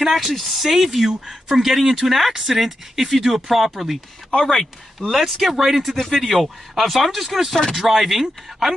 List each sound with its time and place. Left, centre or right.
0.0 s speech: centre
4.4 s speech: centre
5.0 s speech: left
5.4 s speech: centre
5.9 s speech: centre
6.2 s speech: centre
7.5 s speech: centre
7.8 s speech: centre